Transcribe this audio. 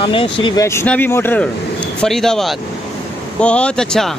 सामने श्री वैष्णवी मोटर फरीदाबाद, बहुत अच्छा।